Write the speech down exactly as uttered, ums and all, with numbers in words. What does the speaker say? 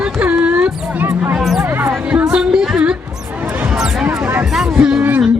ครับ มองกล้องด้วยครับ ค่ะ